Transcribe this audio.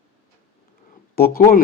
Поклони.